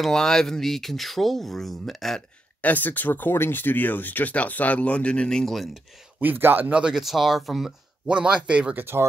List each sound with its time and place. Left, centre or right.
0.0 s speech: centre
2.6 s speech: left; by 5.7 s centre
6.2 s a man's voice: right
6.7 s speech: centre
8.1 s speech: centre